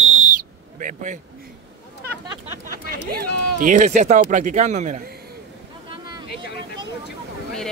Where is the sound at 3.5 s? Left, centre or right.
Right.